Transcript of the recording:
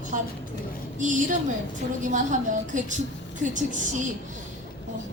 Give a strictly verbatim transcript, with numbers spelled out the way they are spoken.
관, 그, 이 이름을 부르기만 하면 그, 즉, 그 즉시 어,